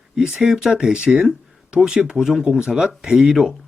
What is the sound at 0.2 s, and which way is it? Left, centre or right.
Speech, centre.